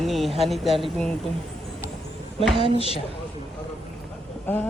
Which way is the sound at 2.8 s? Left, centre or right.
Left.